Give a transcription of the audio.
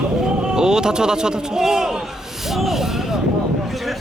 오, 다쳐, 다쳐, 다쳐.